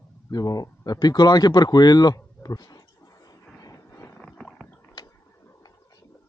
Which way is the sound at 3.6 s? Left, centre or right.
Left.